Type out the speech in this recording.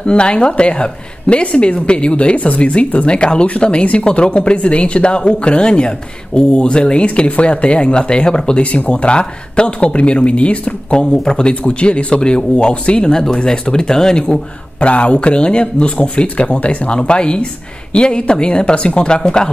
Na Inglaterra. Nesse mesmo período aí, essas visitas, né, Carluxo também se encontrou com o presidente da Ucrânia, o Zelensky. Ele foi até a Inglaterra para poder se encontrar tanto com o primeiro-ministro, como para poder discutir ali sobre o auxílio, né, do exército britânico para a Ucrânia nos conflitos que acontecem lá no país, e aí também, né, para se encontrar com